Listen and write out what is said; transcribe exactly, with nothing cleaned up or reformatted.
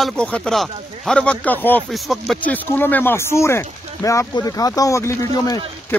को खतरा, हर वक्त का खौफ। इस वक्त बच्चे स्कूलों में महसूर हैं। मैं आपको दिखाता हूँ अगली वीडियो में कि।